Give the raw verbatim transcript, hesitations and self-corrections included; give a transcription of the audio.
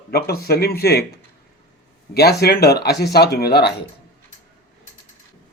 Doctor Salim Shaikh gas cylinder असे सात उमेदवार आहेत.